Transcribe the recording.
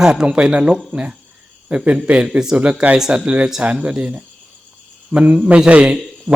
าดลงไปนรกนะ ไปเป็นเปรตเป็นสุรกายสัตว์เดรัจฉานก็ดีเนี่ย มันไม่ใช่